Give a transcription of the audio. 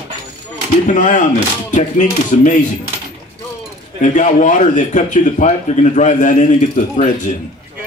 Keep an eye on this. The technique is amazing. They've got water, they've cut through the pipe, they're going to drive that in and get the threads in.